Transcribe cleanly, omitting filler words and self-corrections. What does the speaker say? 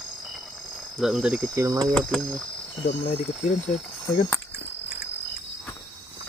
Udah minta dikecilin lagi apinya. Udah mulai dikecilin saya, ya kan?